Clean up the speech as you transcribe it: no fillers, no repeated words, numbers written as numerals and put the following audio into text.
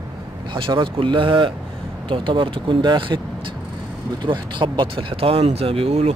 الحشرات كلها تعتبر تكون داخت، بتروح تخبط في الحيطان زي ما بيقولوا.